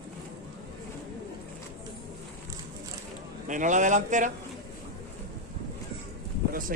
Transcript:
Menos la delantera. Pero se